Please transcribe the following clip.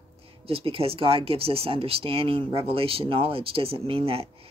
Just because God gives us understanding, revelation, knowledge, doesn't mean that